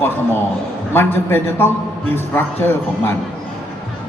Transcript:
ทม มันจำเป็นจะต้องมี structure ของมัน